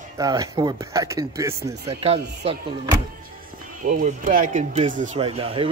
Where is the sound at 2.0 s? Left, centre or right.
Right.